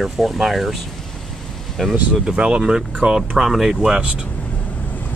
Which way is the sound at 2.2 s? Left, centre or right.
Centre.